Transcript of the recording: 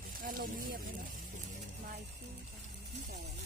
อารมณ์เงียบเลยเนาะ มาอีกที่